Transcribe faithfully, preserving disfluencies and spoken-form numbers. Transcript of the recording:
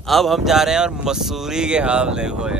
अब हम जा रहे हैं और मसूरी के हाल देखो।